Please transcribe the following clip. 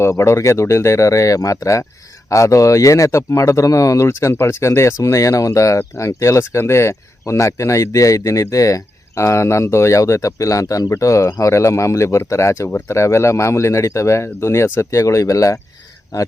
ಬಡವ್ರಿಗೆ ದುಡ್ಡಿಲ್ದೇ ಇರೋರೇ ಮಾತ್ರ. ಅದು ಏನೇ ತಪ್ಪು ಮಾಡಿದ್ರು ನುಳ್ಸ್ಕೊಂಡು ಪಳ್ಸ್ಕೊಂಡೆ ಸುಮ್ಮನೆ ಏನೋ ಒಂದು ಹಂಗೆ ತೇಲಿಸ್ಕೊಂಡು ಒಂದು 4 ದಿನ ಇದ್ದೇ ಇದ್ದೀನಿ ಇದ್ದೆ, ನಂದು ಯಾವುದೇ ತಪ್ಪಿಲ್ಲ ಅಂತ ಅಂದ್ಬಿಟ್ಟು ಅವರೆಲ್ಲ ಮಾಮೂಲಿ ಬರ್ತಾರೆ, ಆಚೆಗೆ ಬರ್ತಾರೆ. ಅವೆಲ್ಲ ಮಾಮೂಲಿ ನಡೀತವೆ. ದುನಿಯಾ ಸತ್ಯಗಳು ಇವೆಲ್ಲ.